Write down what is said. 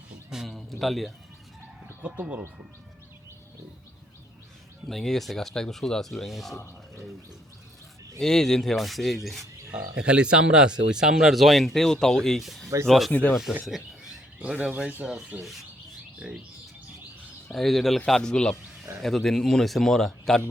Dahlia. এটা কত বড় ফুল। ভেঙে গেছে গাছটা, একদম সোজা আছিল, ভেঙে গেছে। এই যে থেকে ভাঙছে, এই যে খালি চামড়া আছে, ওই চামড়ার জয়েন্টেও তাও এই রস নিতে পারতেছে। ওটা পয়সা আছে। এই যে এটা হলো কাঠগোলাপ, এতদিন মনে হয়েছে মরা কাঠ।